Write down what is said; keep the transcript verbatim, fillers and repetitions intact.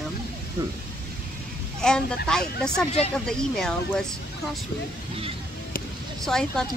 Hmm. And the type, the subject of the email was crossword. So I thought.